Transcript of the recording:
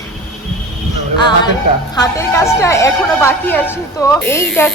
আর হাতের কাজটা এখনো বাকি আছে। তো এইটা।